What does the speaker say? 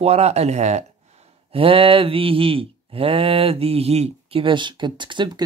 وراء الهاء. هذه، هذه كيفاش كتكتب؟